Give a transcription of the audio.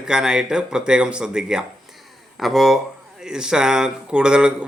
എടുക്കാനായിട്ട് പ്രത്യേകം ശ്രദ്ധിക്കുക. അപ്പോൾ കൂടുതൽ.